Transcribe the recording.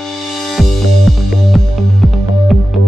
(no speech)